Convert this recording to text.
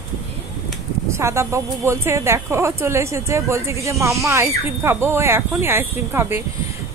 সাদাব বাবু বলছে দেখো চলে এসেছে, বলছে কি যে মাম্মা আইসক্রিম খাবো, ও এখনই আইসক্রিম খাবে।